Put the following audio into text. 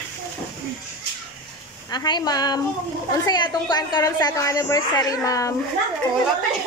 Ah, hi, ma'am. Unsay atong kuan karon sa atong anniversary, ma'am?